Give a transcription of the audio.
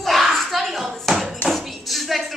Where do you study all this goodly speech? It is next to